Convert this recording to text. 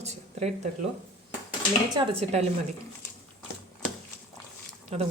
ഇത്രേ എടുത്തിട്ടുള്ളൂ. അല്ലെങ്കിൽ ചതച്ചിട്ടാലും മതി. അതും.